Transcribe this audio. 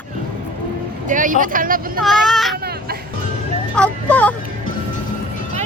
내가 입에 달라붙는다 했잖아. 아파.